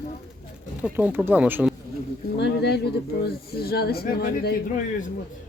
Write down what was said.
То в тому проблема, що Нема людей, люди пороз'їжджалися, нема людей. Другі візьмуть.